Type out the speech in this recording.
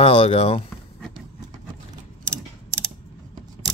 While ago.